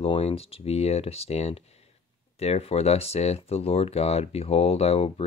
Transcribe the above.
Loins to be at a stand. Therefore thus saith the Lord God, Behold, I will bring